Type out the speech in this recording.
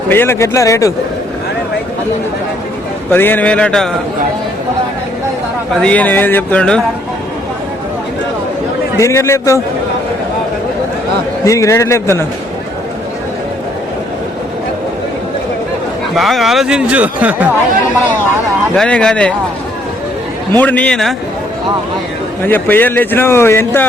పెయ్యలకు ఎట్లా రేటు? 15,000 అట. 15,000 చెప్తుండు. దీనికి ఎట్లా చెప్తావు? దీనికి రేట్ ఎట్లా చెప్తున్నా? బాగా ఆలోచించు. గానే గానే మూడు నీయేనా? మంచిగా పెయ్యలు తెచ్చినావు. ఎంత?